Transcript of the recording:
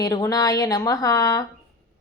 निर्गुणाय नमः.